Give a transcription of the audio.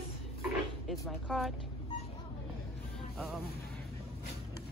Is my card.